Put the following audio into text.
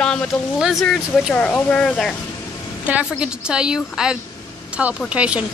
On with the lizards, which are over there. Did I forget to tell you? I have teleportation.